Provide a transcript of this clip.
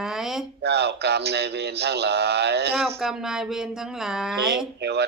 ย เจ้ากรรมนายเวรทั้งหลาย เจ้ากรรมนายเวรทั้งหลาย เทพเทว